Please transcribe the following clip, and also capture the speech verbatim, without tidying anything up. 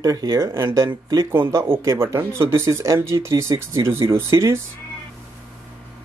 Here and then click on the OK button. So this is M G three six zero zero series.